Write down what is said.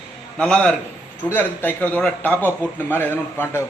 நல்லா தான் இருக்கும். சுடிதார் எடுத்து தைக்கிறதோட டாப்பாக போட்டு மேலே எதனா ஒரு பேண்ட்டை.